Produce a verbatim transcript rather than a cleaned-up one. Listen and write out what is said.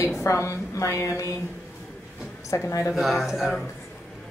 From Miami, second night of the No, I, I back-to-back. don't.